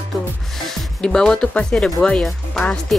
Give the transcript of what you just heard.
Tuh di bawah tuh pasti ada buaya, pasti.